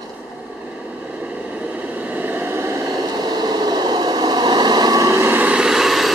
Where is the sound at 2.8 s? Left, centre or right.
Right.